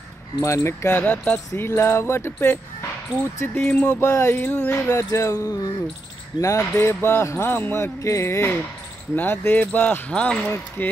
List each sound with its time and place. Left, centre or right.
0.4 s speech: left
0.9 s speech: left
1.6 s speech: left; by 10.5 s centre
10.8 s speech: left